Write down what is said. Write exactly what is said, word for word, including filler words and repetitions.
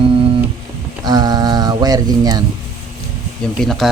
uh, wire din yan. Yung pinaka